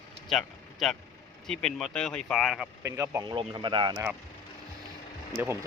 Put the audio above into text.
จากที่เป็นมอเตอร์ไฟฟ้านะครับ เป็นกระป๋องลมธรรมดานะครับ เดี๋ยวผม